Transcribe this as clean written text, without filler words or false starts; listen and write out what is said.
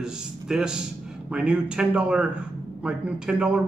Is this my new $10